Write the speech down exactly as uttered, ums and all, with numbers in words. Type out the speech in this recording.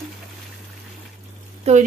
তৈরি।